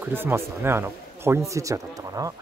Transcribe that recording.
クリスマスのね、ポインセチアだったかな。